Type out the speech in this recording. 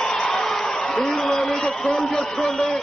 మీరు నా మీద ట్రోల్ చేసుకోండి.